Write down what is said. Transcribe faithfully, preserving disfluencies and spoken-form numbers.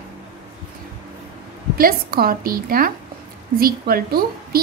Plus cot theta is equal to P.